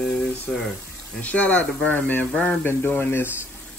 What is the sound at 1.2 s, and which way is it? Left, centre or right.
Speech, centre.